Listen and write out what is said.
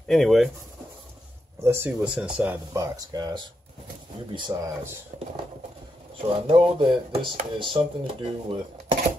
Anyway, let's see what's inside the box, guys. UBeesize. So I know that this is something to do with